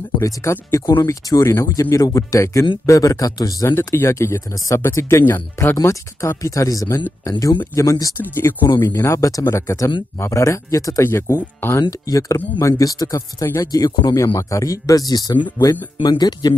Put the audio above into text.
Political economic theory ነው የሚለው ጉዳይ ግን በበርካቶች ዘንድ ጥያቄ እየተነሳበት ይገኛል። Pragmatic capitalism ን እንዲሁም የመንግስትን የኢኮኖሚ ሚና በተመለከተም ማብራሪያ የተጠየቁ አንድ የቀድሞ መንግስት ከፍተኛ የኢኮኖሚ አማካሪ በዚህ ስም ወይም መንገድ።